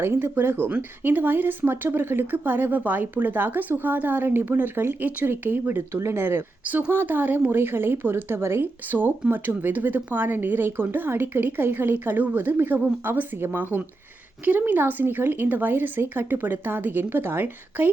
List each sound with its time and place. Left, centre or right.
0.0 s speech: right
5.9 s speech: right